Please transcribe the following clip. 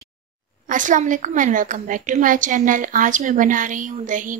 अस्सलाम वालेकुम and welcome back to my channel. आज मैं बना रही हूँ दही।